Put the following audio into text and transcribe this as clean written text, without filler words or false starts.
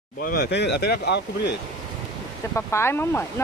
Bora, vai. Até a água cobrir ele. Seu papai e mamãe. Não.